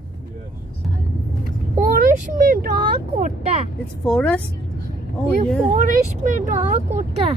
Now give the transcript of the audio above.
Forest में dark होता है। It's forest? Oh, ये yeah. Forest में dark होता है।